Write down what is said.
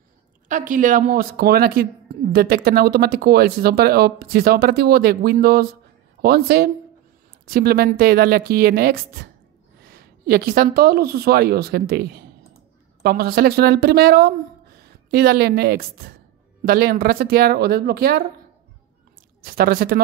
Aquí le damos, como ven aquí, detecta en automático el sistema operativo de Windows 11. Simplemente dale aquí en Next. Y aquí están todos los usuarios, gente. Vamos a seleccionar el primero y darle Next. Dale en resetear o desbloquear. Se está reseteando.